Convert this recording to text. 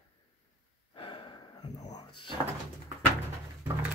I don't know. It's.